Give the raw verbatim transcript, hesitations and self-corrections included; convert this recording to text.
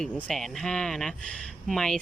ถึงแสนห้านะ ไมล์